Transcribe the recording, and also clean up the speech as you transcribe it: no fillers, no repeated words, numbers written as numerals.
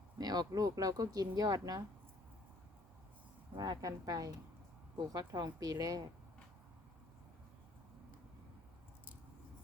ไม่ออกลูกเราก็กินยอดเนาะ ว่ากันไป ปลูกฟักทองปีแรก